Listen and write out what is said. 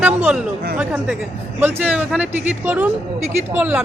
Madam বললো ওইখান থেকে, বলছে ওখানে টিকিট করুন, টিকিট করলাম।